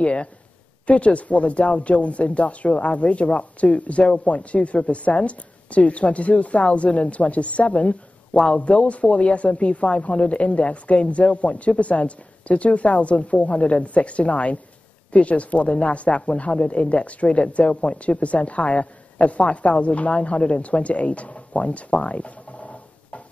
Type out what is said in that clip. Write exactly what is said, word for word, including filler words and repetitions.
Year. Futures for the Dow Jones Industrial Average are up to zero point two three percent to twenty-two thousand twenty-seven, while those for the S and P five hundred index gained zero point two percent to two thousand four hundred sixty-nine. Futures for the NASDAQ one hundred index traded zero point two percent higher at five thousand nine hundred twenty-eight point five.